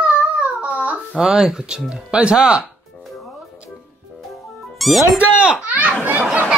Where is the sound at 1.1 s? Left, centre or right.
Centre.